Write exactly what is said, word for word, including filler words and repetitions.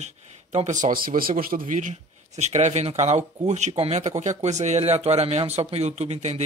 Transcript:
Então, pessoal, se você gostou do vídeo, se inscreve aí no canal, curte, comenta qualquer coisa aí aleatória mesmo, só para o YouTube entender.